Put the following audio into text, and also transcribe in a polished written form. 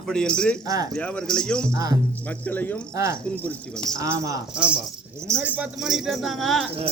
அப்படி என்று தேவர்களையும் மக்களையும் துன்புறுத்தி வந்தார். ஆமா. ஆமா. முன்னாடி 10 மணிக்கிட்ட இருந்தாங்க.